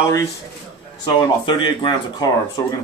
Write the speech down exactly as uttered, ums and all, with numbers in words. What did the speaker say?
Calories, so about thirty-eight grams of carbs. So we're gonna